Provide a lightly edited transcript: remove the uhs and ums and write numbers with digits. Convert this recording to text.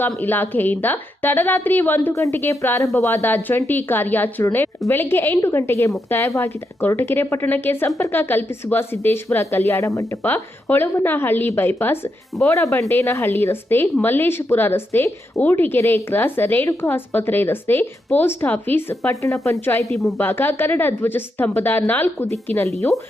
ಇಲಾಖೆಯಿಂದ ತಡರಾತ್ರಿ 1 ಗಂಟೆಗೆ ಪ್ರಾರಂಭವಾದ ಜಂಟಿ ಕಾರ್ಯಾಚರಣೆ ಬೆಳಗ್ಗೆ 8 ಗಂಟೆಗೆ ಮುಕ್ತಾಯವಾಗಿದೆ. ಕೊರಟಗೆರೆ ಪಟ್ಟಣಕ್ಕೆ ಸಂಪರ್ಕ ಕಲ್ಪಿಸುವ ಸಿದ್ದೇಶ್ವರ ಕಲ್ಯಾಣ ಮಂಟಪ, ಹೊಳವನಹಳ್ಳಿ ಬೈಪಾಸ್, ಬೋಡಬಂಡೇನಹಳ್ಳಿ ರಸ್ತೆ, ಮಲ್ಲೇಶಪುರ ರಸ್ತೆ, ಊರ್ಡಿಗೆರೆ ಕ್ರಾಸ್, ರೇಣುಕಾ ಆಸ್ಪತ್ರೆ ರಸ್ತೆ, ಪೋಸ್ಟ್ ಆಫೀಸ್, ಪಟ್ಟಣ ಪಂಚಾಯಿತಿ ಮುಂಭಾಗ ಕನ್ನಡ ಧ್ವಜಸ್ತಂಭದ ನಾಲ್ಕು ದಿಕ್ಕಿನಲ್ಲಿಯೂ.